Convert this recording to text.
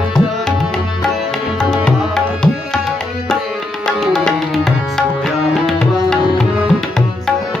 जागूं आंखें तेरी, सोया हुआ मंजर।